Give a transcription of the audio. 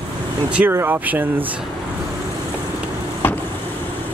Interior options.